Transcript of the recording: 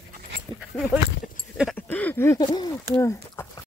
Yeah.